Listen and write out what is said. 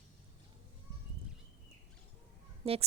Next.